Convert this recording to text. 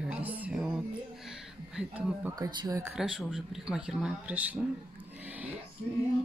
Вот. Поэтому пока человек хорошо, уже парикмахер моя пришла.